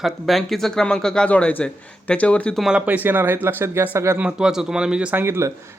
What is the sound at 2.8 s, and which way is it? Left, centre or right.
Speech, right.